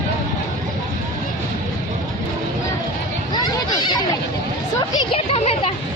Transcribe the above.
છૂટી ગયા તમે તા.